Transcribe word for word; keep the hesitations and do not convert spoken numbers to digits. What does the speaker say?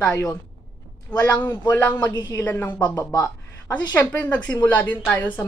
Tayo. Walang, walang maghihilan ng pababa. Kasi syempre, nagsimula din tayo sa